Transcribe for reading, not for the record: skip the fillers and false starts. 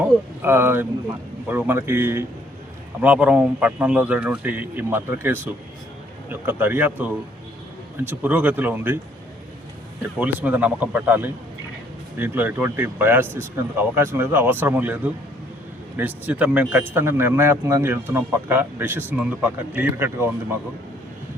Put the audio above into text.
ఇప్పుడు మనకి అమలాపురం పట్టణంలో జరిగినటువంటి ఈ మర్డర్ కేసు యొక్క దర్యాప్తు మంచి పురోగతిలో ఉంది. ఈ పోలీసు మీద నమ్మకం పెట్టాలి. దీంట్లో ఎటువంటి బయాస్ తీసుకునేందుకు అవకాశం లేదు, అవసరము లేదు. నిశ్చితం మేము ఖచ్చితంగా నిర్ణయాత్మకంగా వెళ్తున్నాం. పక్క డెసిషన్ ఉంది, పక్క క్లియర్ కట్గా ఉంది మాకు.